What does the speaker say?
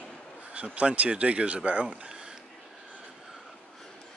So plenty of diggers about.